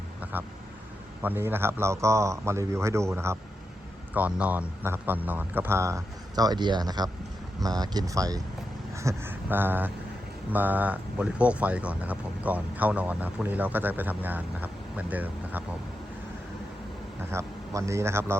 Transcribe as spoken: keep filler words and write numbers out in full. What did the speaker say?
นะครับ วันนี้นะครับเราก็มารีวิวให้ดูนะครับ ก่อนนอนนะครับ ก่อนนอนก็พาเจ้าไอเดียนะครับ มากินไฟ มา มาบริโภคไฟก่อนนะครับ ผมก่อนเข้านอนนะพรุ่งนี้เราก็จะไปทำงานนะครับ เหมือนเดิมนะครับผม นะครับ วันนี้นะครับเรา